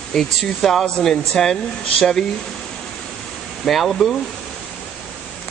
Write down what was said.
A 2010 Chevy Malibu.